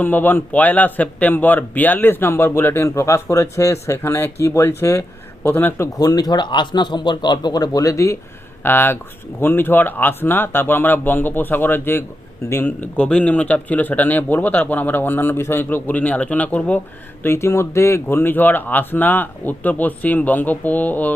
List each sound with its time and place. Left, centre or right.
0.0 s a man's voice: left
6.0 s speech: left
8.6 s a man's voice: left
17.2 s a man's voice: left